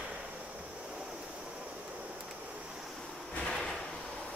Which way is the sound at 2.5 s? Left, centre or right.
Centre.